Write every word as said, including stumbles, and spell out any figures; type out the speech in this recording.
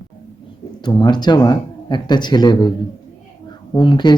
তোমার চাওয়া একটা ছেলে বেবি। ও মুখের।